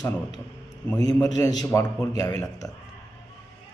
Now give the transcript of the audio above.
होतं. मग emergency ward घ्यावे लागतात.